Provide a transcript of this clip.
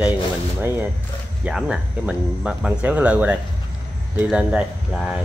Đây là mình mới giảm nè, cái mình băng xéo cái lơi qua đây, đi lên đây là.